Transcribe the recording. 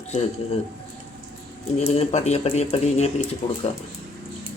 ഇനി ഇതിങ്ങനെ പതിയെ പതിയെ പതിയെ ഇങ്ങനെ പീച്ചി കൊടുക്കുക.